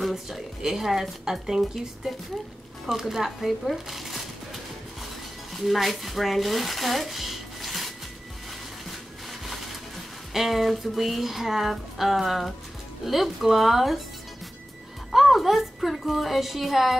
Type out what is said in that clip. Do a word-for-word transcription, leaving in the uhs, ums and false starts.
Let me show you. It has a thank you sticker, polka dot paper, nice branding touch. And we have a lip gloss. Oh, that's pretty cool. And she has